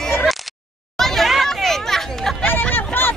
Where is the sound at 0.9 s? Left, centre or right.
Centre.